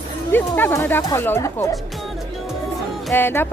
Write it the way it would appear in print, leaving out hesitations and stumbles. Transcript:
That's another color. Look up. And that.